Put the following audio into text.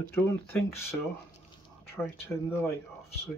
I don't think so. I'll try turn the light off so